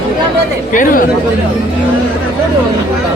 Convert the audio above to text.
കേറുക.